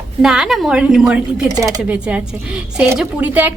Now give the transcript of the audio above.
না না, মরেনি মরেনি, বেঁচে আছে বেঁচে আছে। সেই যে পুরীতে এক